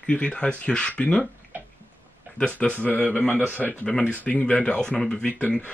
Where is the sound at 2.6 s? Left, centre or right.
Left.